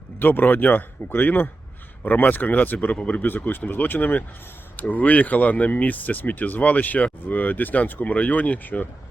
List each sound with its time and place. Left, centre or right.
0.2 s speech: left
3.2 s speech: left